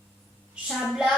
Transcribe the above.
Szabla.